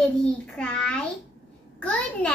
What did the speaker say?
Did he cry? Goodness!